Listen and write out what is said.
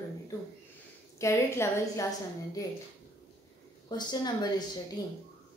22. Cadet level class 7 and 8. Question number is 13.